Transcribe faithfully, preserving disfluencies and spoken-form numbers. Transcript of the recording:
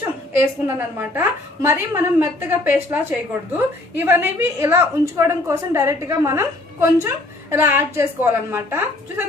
వేసుకున్నాను అనమాట. మరి మనం మెత్తగా పేస్ట్ లా చేయకూడదు. ఇవనేవి ఇలా ఉంచుకోవడం కోసం డైరెక్ట్ గా మనం కొంచెం ఇలా యాడ్ చేసుకోవాలన్నమాట. చూసారు.